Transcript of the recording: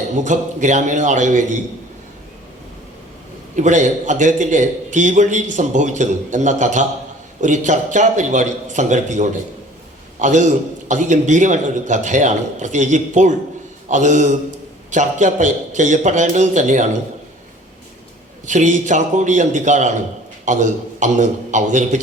മുഖം ഗ്രാമീണ നാടകവേദി ഇവിടെ അദ്ദേഹത്തിന്റെ തീവണ്ടിയിൽ സംഭവിച്ചത് എന്ന കഥ ഒരു ചർച്ചാ പരിപാടി സംഘടിപ്പിക്കുകയുണ്ടായി. അത് അതിഗംഭീരമായിട്ടൊരു കഥയാണ്. പ്രത്യേകിച്ച് ഇപ്പോൾ അത് ചർച്ച ചെയ്യപ്പെടേണ്ടത് തന്നെയാണ്. ശ്രീ ചാക്കോടി അന്തിക്കാടാണ് അത് അന്ന് അവതരിപ്പിച്ചത്.